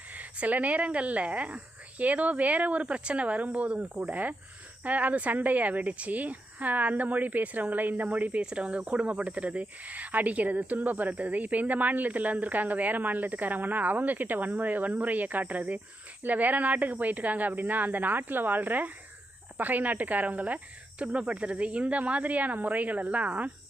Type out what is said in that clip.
சில நேரங்களில் ஏதோ வேறு ஒரு பிரச்சனை வரும்போதும் கூட அது சண்டையாக வெடித்து அந்த மொழி பேசுகிறவங்கள இந்த மொழி பேசுகிறவங்க கொடுமைப்படுத்துறது, அடிக்கிறது, துன்பப்படுத்துறது. இப்போ இந்த மாநிலத்தில் இருந்திருக்காங்க, வேறு மாநிலத்துக்காரவங்கன்னா அவங்கக்கிட்ட வன்முறையை காட்டுறது, இல்லை வேறு நாட்டுக்கு போயிட்டுருக்காங்க அப்படின்னா அந்த நாட்டில் வாழ்கிற பகை நாட்டுக்காரவங்களை துன்பப்படுத்துறது, இந்த மாதிரியான முறைகளெல்லாம்.